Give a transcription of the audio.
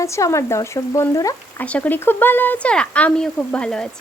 আছো আমার দর্শক বন্ধুরা? আশা করি খুব ভালো আছো আর আমিও খুব ভালো আছি।